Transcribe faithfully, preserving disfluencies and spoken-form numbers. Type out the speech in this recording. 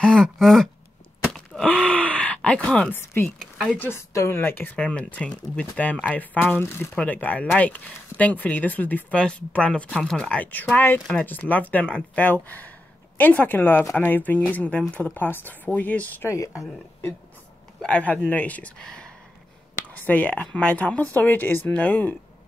I can't speak. I just don't like experimenting with them. I found the product that I like. Thankfully, this was the first brand of tampon that I tried, and I just loved them and fell in fucking love, and I've been using them for the past four years straight, and it's, I've had no issues. So yeah, my tampon storage is no